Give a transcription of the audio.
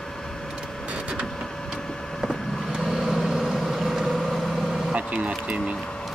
Acing-acing.